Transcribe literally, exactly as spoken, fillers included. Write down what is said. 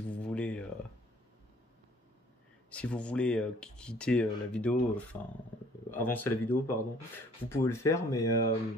Vous voulez, euh, si vous voulez euh, quitter euh, la vidéo, enfin avancer la vidéo, pardon, vous pouvez le faire, mais euh,